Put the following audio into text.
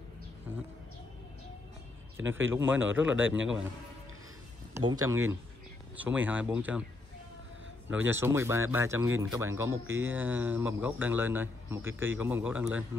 Đó. Cho nên khi lúc mới nở rất là đẹp nha các bạn. 400.000, số 12 400. Rồi giờ số 13 300.000, các bạn có một cái mầm gốc đang lên đây, một cái cây có mầm gốc đang lên.